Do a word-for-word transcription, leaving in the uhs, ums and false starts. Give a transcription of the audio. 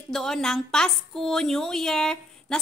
Doon ng Pasko, New Year.